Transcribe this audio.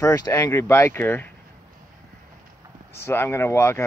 First angry biker. So I'm gonna walk